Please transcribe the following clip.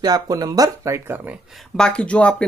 पे आपको number right करने हैं। बाकी जो आपके